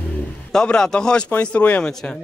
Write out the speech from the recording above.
Dobra, to chodź, poinstruujemy cię.